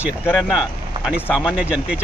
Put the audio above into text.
शेतकऱ्यांना आणि सामान्य जनतेच्या.